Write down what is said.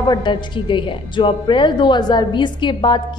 दर्ज की गई है, जो अप्रैल 2020 के बाद।